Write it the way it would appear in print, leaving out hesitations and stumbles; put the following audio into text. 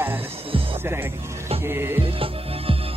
Sex kid.